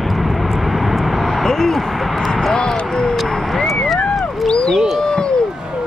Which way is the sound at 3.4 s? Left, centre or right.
Centre.